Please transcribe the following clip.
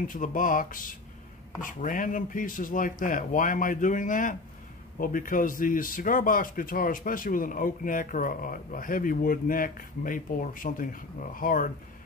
Into the box, just random pieces like that. Why am I doing that? Well, because the cigar box guitar, especially with an oak neck or a heavy wood neck, maple or something hard,